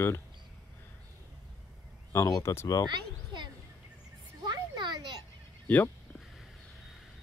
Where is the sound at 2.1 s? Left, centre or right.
Left.